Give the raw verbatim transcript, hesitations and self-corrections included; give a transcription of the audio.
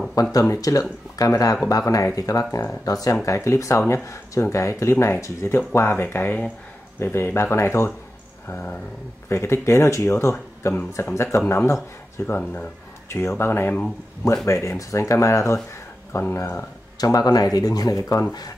Quan tâm đến chất lượng camera của ba con này thì các bác đón xem cái clip sau nhé. Chứ còn cái clip này chỉ giới thiệu qua về cái về về ba con này thôi, à, về cái thiết kế nó chủ yếu thôi, cầm cảm giác cầm nắm thôi. Chứ còn uh, chủ yếu ba con này em mượn về để em so sánh camera thôi. Còn uh, trong ba con này thì đương nhiên là cái con.